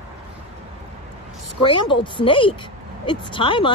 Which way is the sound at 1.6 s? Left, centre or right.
Centre.